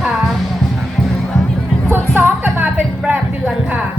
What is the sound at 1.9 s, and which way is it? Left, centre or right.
Music, right.